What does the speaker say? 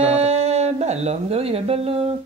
Bello, devo dire, bello.